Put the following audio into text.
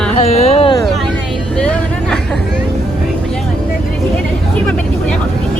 เออ ในเรื่องนั่นน่ะ ที่มันเป็นคุณยายของ